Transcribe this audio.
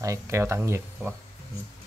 Đây, keo tản nhiệt các bạn.